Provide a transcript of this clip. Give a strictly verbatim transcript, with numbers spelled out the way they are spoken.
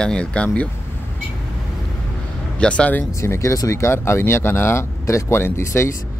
Vean el cambio. Ya saben, si me quieres ubicar, Avenida Canadá trescientos cuarenta y seis.